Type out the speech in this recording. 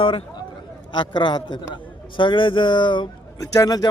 11 हात सगळे चॅनलच्या.